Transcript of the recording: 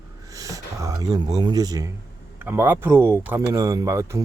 아, 이건 뭐가 문제지? 아, 막 앞으로 가면은 막 등.